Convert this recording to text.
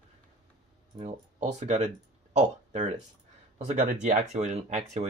We'll also gotta, oh, there it is. Also gotta deactivate and activate.